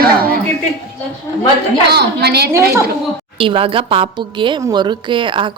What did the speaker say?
ಮನೆ ಹತ್ರ ಇದ್ರು. ಇವಾಗ ಪಾಪುಗೆ ಮೊರಕೆ.